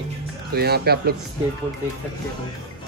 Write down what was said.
तो यहाँ पे आप लोग स्केटबोर्ड देख सकते हो।